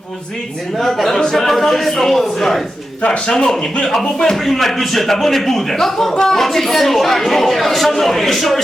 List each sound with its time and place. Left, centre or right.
0.8 s a man's voice: centre
3.1 s a man's voice: centre